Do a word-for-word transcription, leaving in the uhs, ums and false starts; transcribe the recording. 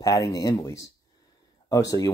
Padding the invoice. Oh, so you